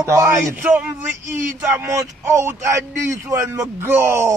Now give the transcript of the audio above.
Buy something fi eat, I must out of this when mi go.